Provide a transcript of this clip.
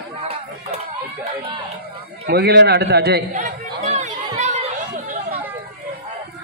முகிலன் அடுத்து அஜய்.